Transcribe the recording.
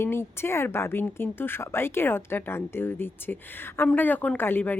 নিচ্ছে আর বাবিন কিন্তু সবাইকে রথটা টানতেও দিচ্ছে। আমরা যখন কালীবাড়ি।